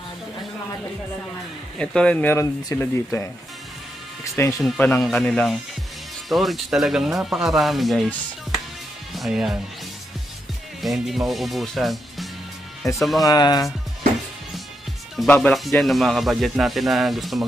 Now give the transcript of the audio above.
Ano mga drinks naman? Ito rin, meron din sila dito eh. Extension pa ng kanilang storage, talagang napakarami guys. Ayan. Kaya hindi mauubusan. Eh, sa mga nagbabalak dyan ng mga kabudget natin na gusto mag